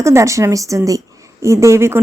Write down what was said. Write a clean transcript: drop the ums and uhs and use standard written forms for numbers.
దర్శనమిస్తుంది. ఈ దేవి.